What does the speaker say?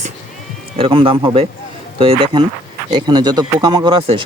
এরকম দাম হবে। তো এই দেখেন এখানে যত পোকামাকড় আছে।